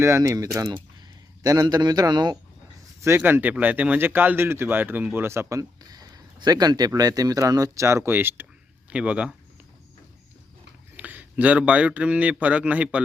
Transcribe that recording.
नाही मित्रांनो. त्यानंतर मित्रांनो, सेकंड टेपला येते, म्हणजे काल दिली होती बायोट्रीम बोलस आपण. सेकंड टेपला येते मित्रांनो चारकोएस्ट. हे बघा, जर बायोट्रीमने फरक नाही पडला.